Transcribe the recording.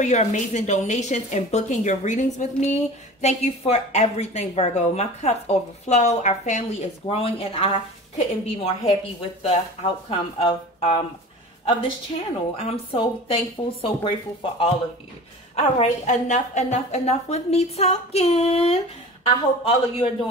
Your amazing donations and booking your readings with me. Thank you for everything, Virgo. My cups overflow. Our family is growing, and I couldn't be more happy with the outcome of this channel. I'm so thankful, so grateful for all of you. All right, enough, enough, enough with me talking. I hope all of you are doing